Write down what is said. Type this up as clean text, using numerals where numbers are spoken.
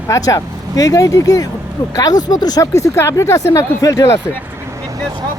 আচ্ছা, এই গাড়িটি কি কাগজপত্র সব কিছু কি আপডেট আছে নাকি ফেল টেল আছে? ফিটনেস সব।